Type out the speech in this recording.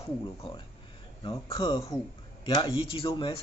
户လို့ခေါ်တယ်နော်။客户ဒီကအရေးကြီးဆုံးပဲ။